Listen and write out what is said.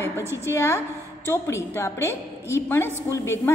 પછી છે આ ચોપડી, તો આપણે એ પણ સ્કૂલ બેગમાં.